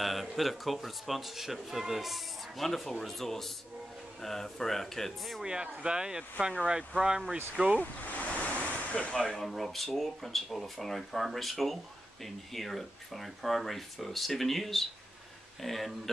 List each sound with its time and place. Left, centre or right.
0.0 s speech: centre
5.4 s speech: right
7.8 s waterfall: left
8.9 s speech: left
9.2 s speech: centre
9.5 s speech: centre